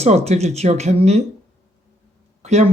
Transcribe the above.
어떻게 기억했니? 그야.